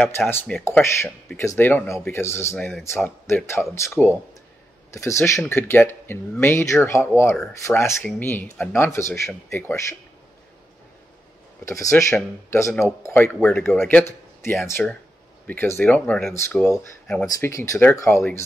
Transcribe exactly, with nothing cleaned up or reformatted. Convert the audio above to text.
Up to ask me a question because they don't know, because this isn't anything taught, they're taught in school, the physician could get in major hot water for asking me, a non-physician, a question. But the physician doesn't know quite where to go to get the answer because they don't learn it in school, and when speaking to their colleagues,